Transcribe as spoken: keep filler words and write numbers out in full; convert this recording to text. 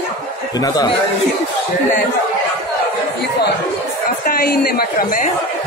Δυνατά. Ναι. Λοιπόν, αυτά είναι μακραμέ.